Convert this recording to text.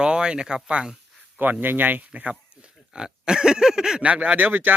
100 นะครับ ฟางก้อนใหญ่ๆ นะครับ หนัก เดี๋ยวพี่จา